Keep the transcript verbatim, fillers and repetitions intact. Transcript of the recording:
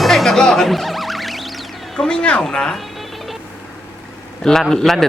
ตลอด ก็ไม่เหงานะ ลั่นลั่นเดอะ